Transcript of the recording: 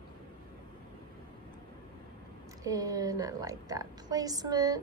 And I like that placement.